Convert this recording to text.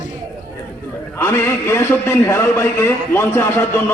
আমি গিয়াসউদ্দিন হেলাল ভাইকে মঞ্চে আসার জন্য।